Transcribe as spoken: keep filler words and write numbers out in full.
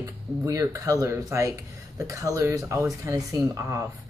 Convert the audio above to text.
Weird colors, like the colors always kind of seem off.